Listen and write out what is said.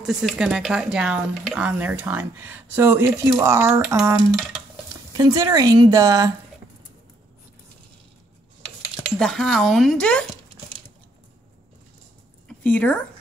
This is going to cut down on their time. So if you are considering the Hound feeder.